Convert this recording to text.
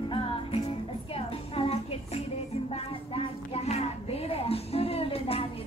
Let's go. 파랗게 칠해진 바닷가 하늘에 푸르른 하늘.